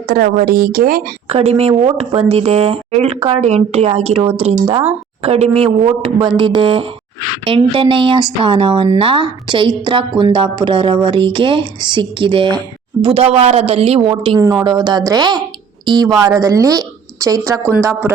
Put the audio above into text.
ರವರಿಗೆ ಕಡಿಮೆ ವೋಟ್ ಬಂದಿದೆ. Wild card entry ಆಗಿರೋದ್ರಿಂದ ಕಡಿಮೆ ವೋಟ್ ಬಂದಿದೆ. ಎಂಟನೆಯ ಸ್ಥಾನವನ್ನು ಚೈತ್ರ ಕುಂದಾಪುರರವರಿಗೆ ಸಿಕ್ಕಿದೆ. ಬುಧವಾರದಲ್ಲಿ ವೋಟಿಂಗ್ ನೋಡೋದಾದರೆ, ಈ ವಾರದಲ್ಲಿ ಚೈತ್ರ ಕುಂದಾಪುರ.